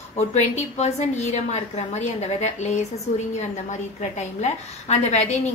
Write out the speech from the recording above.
ஒரு 20% ஈரமாக இருக்கிற மாதிரி அந்த விதை லேசாக சுருங்கி வந்த மாதிரி இருக்கிற டைமில் அந்த விதையை நீங்கள்